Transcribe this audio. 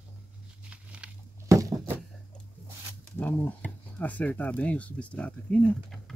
Vamos acertar bem o substrato aqui, né?